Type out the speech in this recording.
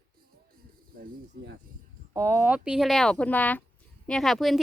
ได้อยู่4-5 แสน อ๋อ ปีที่แล้วเพิ่นว่า เนี่ยค่ะ พื้นที่